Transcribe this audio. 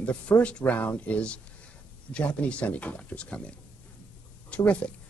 The first round is Japanese semiconductors come in. Terrific.